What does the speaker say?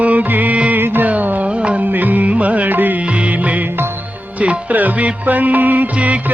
ഞാൻ നിന്മടിയിലെ ചിത്രവിപഞ്ചിക.